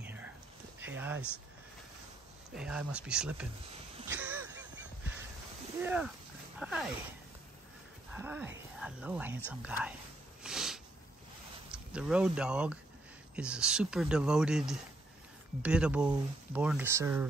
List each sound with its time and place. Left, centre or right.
0.0 s whispering: centre
0.7 s a sound: centre
2.5 s speech: centre
4.1 s crow: centre
5.8 s speech: centre
8.1 s speech: centre
10.4 s a sound: centre
11.7 s speech: centre